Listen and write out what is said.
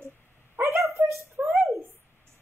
I got first place!